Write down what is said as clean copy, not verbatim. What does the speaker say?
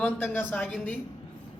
విజయవంతంగా సాగింది.